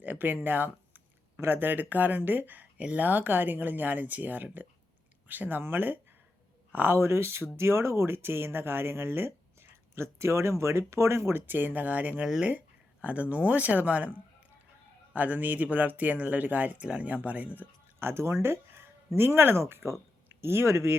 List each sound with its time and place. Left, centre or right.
0.0 s a sound: right
1.4 s speech: right
15.1 s speech: right
18.0 s speech: right